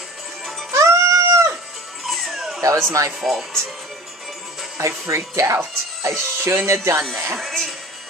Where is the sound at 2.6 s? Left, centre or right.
Right.